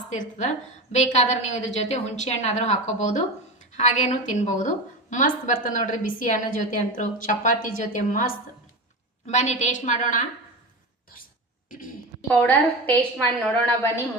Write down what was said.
ಇರ್ತದೆ. ಬೇಕಾದ್ರೆ ನೀವು ಇದ್ರ ಜೊತೆ ಹುಣಸೆ ಹಣ್ಣಾದರೂ ಹಾಕೋಬೋದು, ಹಾಗೇನು ತಿನ್ಬೋದು. ಮಸ್ತ್ ಬರ್ತದೆ ನೋಡ್ರಿ ಬಿಸಿ ಅನ್ನ ಜೊತೆ ಅಂತೂ, ಚಪಾತಿ ಜೊತೆ ಮಸ್ತ್. ಬನ್ನಿ ಟೇಸ್ಟ್ ಮಾಡೋಣ. ಪೌಡರ್ ಟೇಸ್ಟ್ ಮಾಡಿ ನೋಡೋಣ ಬನ್ನಿ.